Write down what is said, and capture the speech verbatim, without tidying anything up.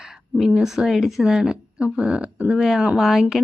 മിന്നൂസ് മേടിച്ചതാണ്. അപ്പോൾ ഇത് വാങ്ങിക്കേണ്ട.